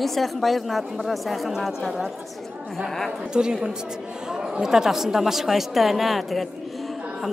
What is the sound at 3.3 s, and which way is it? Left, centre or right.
A woman's voice, centre.